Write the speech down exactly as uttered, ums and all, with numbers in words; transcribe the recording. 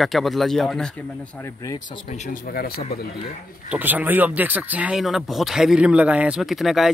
क्या क्या बदला जी आपने? इसके मैंने सारे ब्रेक, सस्पेंशन वगैरह सब बदल दिए। तो किसान भाई आप देख सकते हैं इन्होंने बहुत हैवी रिम लगाए हैं इसमें। कितने का है?